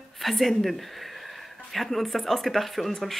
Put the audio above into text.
Versenden. Wir hatten uns das ausgedacht für unseren